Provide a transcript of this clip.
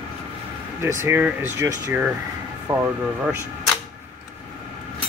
This here is just your forward reverse.